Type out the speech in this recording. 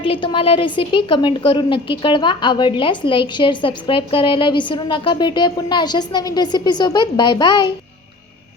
तुम्हाला recipe comment करून नक्की कळवा. आवडल्यास like, share, subscribe करायला विसरू नका. भेटूया पुन्हा अशाच नवीन रेसिपीसोबत. Bye bye.